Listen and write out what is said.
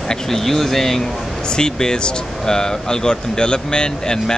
Actually using C-based algorithm development and